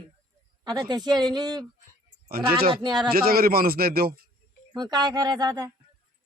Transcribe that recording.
आता त्या शेळीनी आणि रानात न्यायला ज्याच्या घरी माणूस नाही देव. मग काय करायचं आता?